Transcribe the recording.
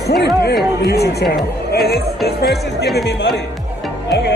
Pretty big YouTube channel. Hey, this person's giving me money. Okay.